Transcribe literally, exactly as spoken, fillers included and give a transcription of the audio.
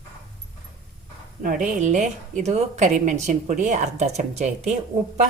ನೋಡಿ, ಇಲ್ಲೇ ಇದು ಕರಿಮೆಣಸಿನ ಪುಡಿ ಅರ್ಧ ಚಮಚ ಐತಿ. ಉಪ್ಪು.